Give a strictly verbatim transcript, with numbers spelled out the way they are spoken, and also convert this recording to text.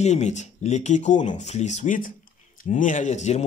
Limites اللي كيكونوا في les suites، النهايات ديال.